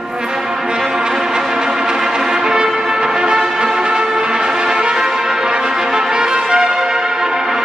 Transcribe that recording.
(no speech)